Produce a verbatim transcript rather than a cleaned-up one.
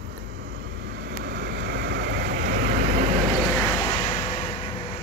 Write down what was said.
(no speech)